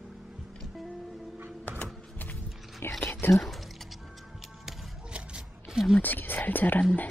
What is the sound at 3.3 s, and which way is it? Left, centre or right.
Speech, centre.